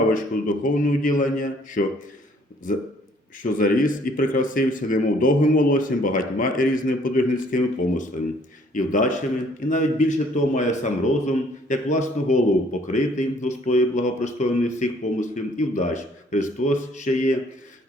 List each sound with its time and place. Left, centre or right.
0.1 s speech: left